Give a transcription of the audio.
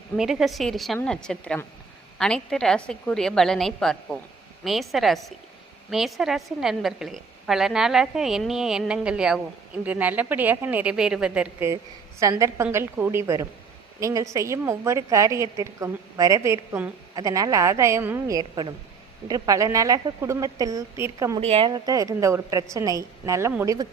மிருகசீரிஷம் நட்சத்திரம். அனைத்து ராசிக்குரிய பலனை பார்ப்போம். மேசராசி. மேசராசி நண்பர்களே, பல நாளாக எண்ணிய எண்ணங்கள் யாவும் இன்று நல்லபடியாக நிறைவேறுவதற்கு சந்தர்ப்பங்கள் கூடி வரும். நீங்கள் செய்யும் ஒவ்வொரு காரியத்திற்கும் வரவேற்பும் அதனால் ஆதாயமும் ஏற்படும். இன்று பல நாளாக குடும்பத்தில் தீர்க்க முடியாத இருந்த ஒரு பிரச்சனை நல்ல முடிவு.